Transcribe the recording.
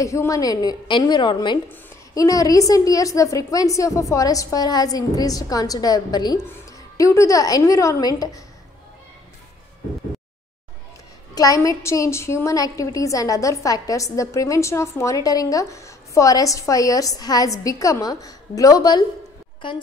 Human environment. In recent years, the frequency of a forest fire has increased considerably due to the environment, climate change, human activities and other factors. The prevention of monitoring forest fires has become a global.